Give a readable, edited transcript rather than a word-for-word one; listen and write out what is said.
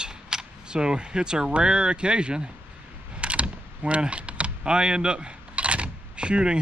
So it's a rare occasion when I end up shooting.